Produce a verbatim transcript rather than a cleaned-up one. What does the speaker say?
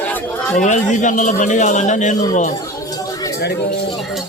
ఒకవేళ జీపీ అన్నలో బండి కావాలంటే నేను నువ్వు పోదాం.